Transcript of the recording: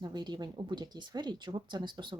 Новий рівень у будь-якій сфері, чого б це не стосувалося.